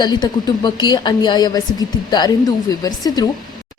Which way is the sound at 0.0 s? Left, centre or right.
Centre.